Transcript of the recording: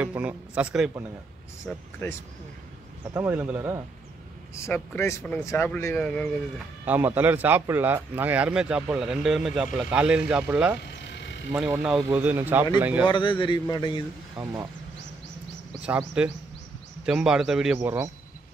பண்ணு, சப்ஸ்கிரைப் பண்ணுங்க. சப்ஸ்கிரைப். சத்தமாக இல்லை தலைவரா? சப்ஸ்கிரைப் பண்ணுங்க. சாப்பிடல. ஆமாம் தலைவர் சாப்பிடல, நாங்கள் யாருமே சாப்பிடல, ரெண்டு பேருமே சாப்பிடல. காலையிலும் சாப்பிடல, மணி 1 ஆக போகுது, இன்னும் சாப்பிடல. இங்கே போகிறதே தெரிய மாட்டேங்குது. ஆமாம், சாப்பிட்டு தெம்ப அடுத்த வீடியோ போடுறோம்.